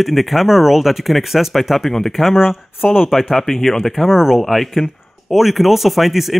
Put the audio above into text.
In the camera roll that you can access by tapping on the camera, followed by tapping here on the camera roll icon. Or you can also find these